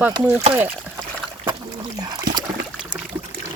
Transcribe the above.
ปักมือค่อยอะ